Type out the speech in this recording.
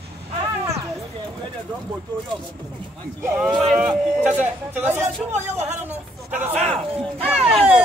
Kyɛ sɛ. Ɛyɛ adwuma ɔyɛ wɔ ha no.